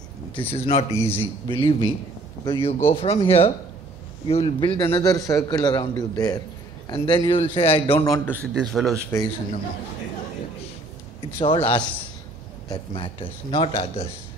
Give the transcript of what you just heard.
This is not easy, believe me, because you go from here, you will build another circle around you there, and then you will say, I don't want to see this fellow's face anymore. It's all us that matters, not others.